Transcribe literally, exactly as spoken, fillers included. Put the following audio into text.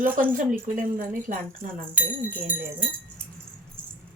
కొంచెం లిక్విడ్ ఉందని ఇట్లా అంటున్నాను అంతే, ఇంకేం లేదు.